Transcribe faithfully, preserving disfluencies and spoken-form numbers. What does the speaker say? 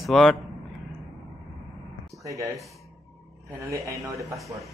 Password. Okay guys, finally I know the password.